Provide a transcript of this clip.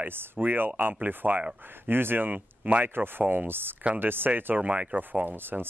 Real amplifier, using microphones, condensator microphones, and